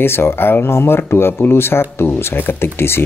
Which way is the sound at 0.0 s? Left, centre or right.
Left.